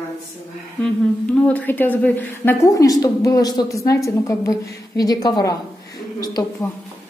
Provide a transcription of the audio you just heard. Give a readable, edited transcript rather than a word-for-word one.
Угу. Ну вот хотелось бы на кухне, чтобы было что-то, знаете, ну как бы в виде ковра, чтобы.